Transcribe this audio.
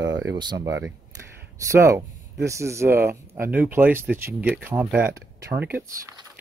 it was somebody. So this is a new place that you can get combat tourniquets.